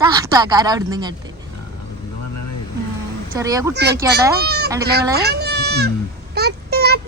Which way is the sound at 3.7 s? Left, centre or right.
Right.